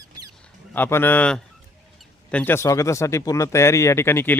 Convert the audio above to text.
आपण त्यांच्या स्वागतासाठी पूर्ण तयारी या ठिकाणी केली.